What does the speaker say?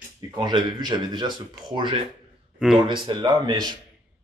Et quand j'avais vu, j'avais déjà ce projet d'enlever celle-là, mais je